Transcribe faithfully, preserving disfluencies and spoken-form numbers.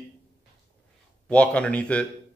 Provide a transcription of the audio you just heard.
Walk underneath it.